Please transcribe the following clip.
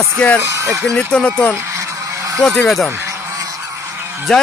আজকের একটি নিত্য নতুন প্রতিবেদন। যাই।